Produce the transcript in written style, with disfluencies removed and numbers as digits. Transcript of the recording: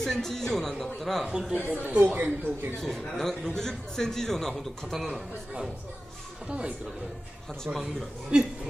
センチ以上なんだったら、本当本当。刀剣、刀剣。そうそう、60センチ以上のは本当刀なんですけど、刀いくらぐらい？ 8万ぐらい。え。